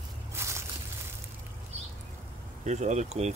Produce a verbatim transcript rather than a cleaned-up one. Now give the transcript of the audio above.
Here's the other queen.